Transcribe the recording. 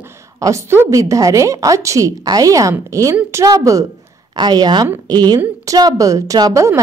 ଅସୁବିଧାରେ ଅଛି। I am in trouble. I am in trouble. Trouble.